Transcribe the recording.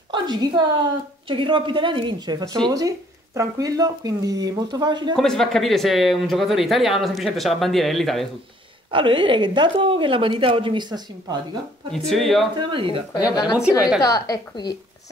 Oggi chi fa, cioè chi trova più italiani vince, facciamo così, tranquillo, quindi molto facile. Come si fa a capire se un giocatore è italiano? Semplicemente c'è la bandiera dell'Italia sotto. Allora, io direi che dato che la manita oggi mi sta simpatica, Inizio io? Parte la manita. Comunque, la nazionalità è qui.